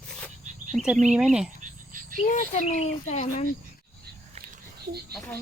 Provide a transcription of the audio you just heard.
มันจะมีไหมเนี่ย น่าจะมีแต่มัน